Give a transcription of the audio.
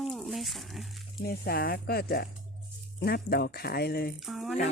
เมษา เมษาก็จะนับดอกขายเลย อ๋อ